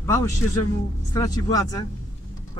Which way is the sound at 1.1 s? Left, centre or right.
Centre.